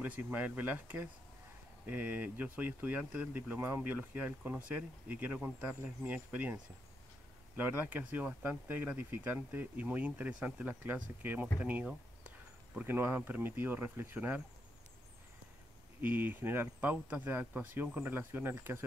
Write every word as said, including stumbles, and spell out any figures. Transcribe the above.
Es Ismael Velázquez, eh, yo soy estudiante del Diplomado en Biología del Conocer y quiero contarles mi experiencia. La verdad es que ha sido bastante gratificante y muy interesante las clases que hemos tenido, porque nos han permitido reflexionar y generar pautas de actuación con relación al quehacer.